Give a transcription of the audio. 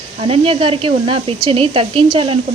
అనన్య గారికి ఉన్న పిచ్చిని తగ్గించాలనుకున్న.